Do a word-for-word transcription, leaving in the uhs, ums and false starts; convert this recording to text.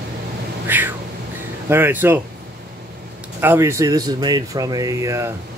Whew. All right, so obviously this is made from a uh,